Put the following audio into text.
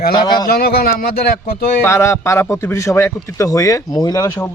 এলাকার জনগণ আমাদের এক কথায় পাড়া প্রতিবেশী সবাই একত্রিত হয়ে মহিলারা সব।